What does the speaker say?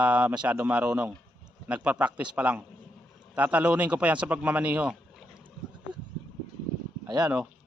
Masyado marunong. Nagpa-practice pa lang. Tatalunin ko pa yan sa pagmamaniho. Ayan oh.